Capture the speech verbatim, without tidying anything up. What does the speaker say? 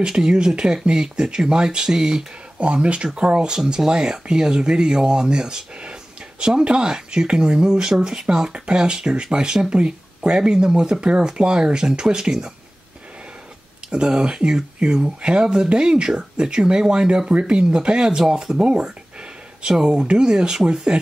Is to use a technique that you might see on Mister Carlson's lab. He has a video on this. Sometimes you can remove surface mount capacitors by simply grabbing them with a pair of pliers and twisting them. The, you, you have the danger that you may wind up ripping the pads off the board. So do this with at